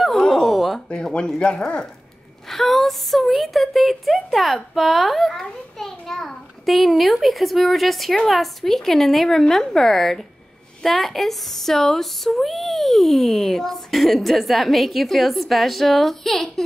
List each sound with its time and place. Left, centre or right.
0.0 s a sound: centre
0.8 s speech: centre
2.5 s a child's voice: centre